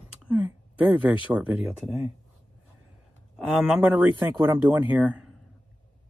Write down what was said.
All right. Very, very short video today. I'm going to rethink what I'm doing here.